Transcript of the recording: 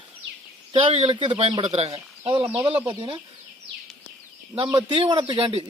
தேவைகளுக்கு இது பயன்படுத்துறாங்க. அதில் முதல்ல பார்த்தீங்கன்னா நம்ம தீவனத்துக்காண்டி.